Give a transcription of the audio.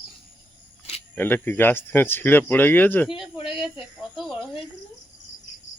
এটা কি গাছ থেকে ছিঁড়ে পড়ে গিয়েছে? ছিঁড়ে পড়ে গেছে, কত বড় হয়েছিল।